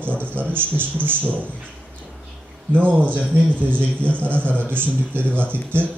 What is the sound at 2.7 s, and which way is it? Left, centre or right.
A man's voice, right.